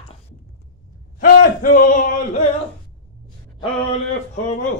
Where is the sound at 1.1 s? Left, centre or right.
Left.